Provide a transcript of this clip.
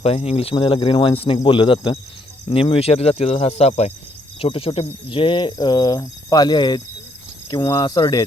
आहे. इंग्लिशमध्ये याला green wine snake बोललं जातं. निमविषारी जातीचा हा साप आहे. छोटे छोटे जे पाले आहेत किंवा सरडे आहेत.